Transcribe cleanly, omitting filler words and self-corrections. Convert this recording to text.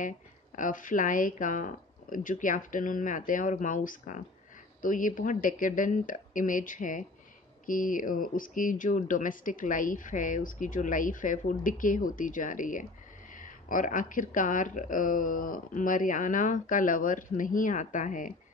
Fly का जो कि आफ्टरनून में आते हैं और माउस का। तो ये बहुत डेकेडेंट इमेज है कि उसकी जो डोमेस्टिक लाइफ है, उसकी जो लाइफ है वो डिके होती जा रही है। और आखिरकार मरियाना का लवर नहीं आता है।